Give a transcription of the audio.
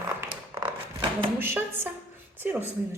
Возмущатися. Ці рослини.